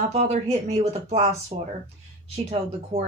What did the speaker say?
My father hit me with a flyswatter, she told the court.